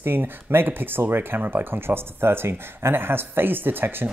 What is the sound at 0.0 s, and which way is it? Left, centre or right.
Speech, right.